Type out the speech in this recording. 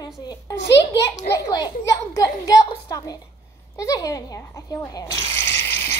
She get liquid. No, go, go, stop it. There's a hair in here. I feel a hair.